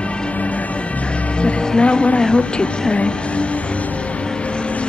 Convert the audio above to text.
But it's not what I hoped you'd say.